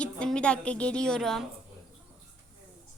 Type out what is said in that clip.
Gittim, bir dakika geliyorum.